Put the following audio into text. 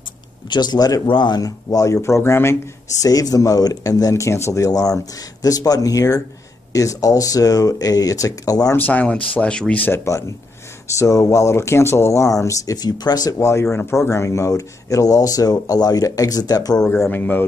Just let it run while you're programming, save the mode, and then cancel the alarm. This button here is also it's an alarm silence slash reset button. So while it'll cancel alarms, if you press it while you're in a programming mode, it'll also allow you to exit that programming mode.